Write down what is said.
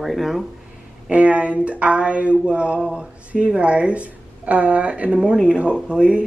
Right now, and I will see you guys in the morning, hopefully.